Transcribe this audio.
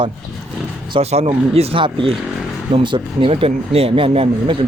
สสหนุ่ม 25 ปี หนุ่มสุดนี่มันเป็นเนี่ยแม่นแม่นนี่มันเป็น